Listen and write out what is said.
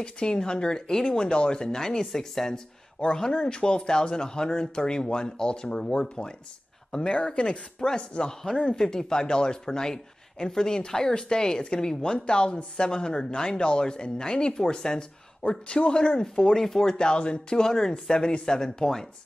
$1,681.96 or 112,131 Ultimate Reward Points. American Express is $155 per night, and for the entire stay, it's going to be $1,709.94 or 244,277 points.